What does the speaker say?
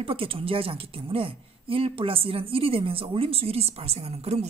1밖에 존재하지 않기 때문에 1 플러스 1은 1이 되면서 올림수 1이 발생하는 그런 구조.